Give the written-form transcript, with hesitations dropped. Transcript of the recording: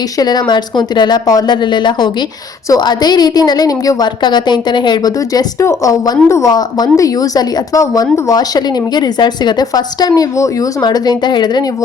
Facial ಎಲ್ಲ ಮಾಡಿಸ್ಕೊಂತೀರಲ್ಲ ಪಾರ್ಲರಲ್ಲೆಲ್ಲ ಹೋಗಿ, so ಅದೇ ರೀತಿನಲ್ಲೇ ನಿಮಗೆ ವರ್ಕ್ ಆಗುತ್ತೆ ಅಂತಲೇ ಹೇಳ್ಬೋದು. ಜಸ್ಟ್ ಒಂದು ಯೂಸಲ್ಲಿ ಅಥವಾ ಒಂದು ವಾಶಲ್ಲಿ ನಿಮಗೆ ರಿಸಲ್ಟ್ ಸಿಗುತ್ತೆ. ಫಸ್ಟ್ ಟೈಮ್ ನೀವು ಯೂಸ್ ಮಾಡಿದ್ರಿ ಅಂತ ಹೇಳಿದ್ರೆ ನೀವು.